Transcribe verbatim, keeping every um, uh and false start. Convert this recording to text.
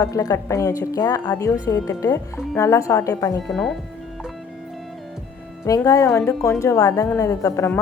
வாக்கில் கட் பண்ணி வச்சுருக்கேன். அதையும் சேர்த்துட்டு நல்லா சாட்டே பண்ணிக்கணும். வெங்காயம் வந்து கொஞ்சம் வதங்கினதுக்கப்புறமா.